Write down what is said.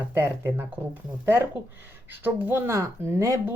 Терти на крупну терку, щоб вона не була.